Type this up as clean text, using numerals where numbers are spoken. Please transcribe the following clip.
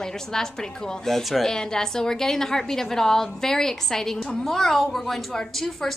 Later, so that's pretty cool. That's right. And so we're getting the heartbeat of it all. Very exciting. Tomorrow we're going to our two first